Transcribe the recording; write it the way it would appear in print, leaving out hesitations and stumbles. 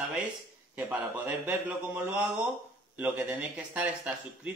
Sabéis que para poder verlo como lo hago, lo que tenéis que estar es estar suscrito.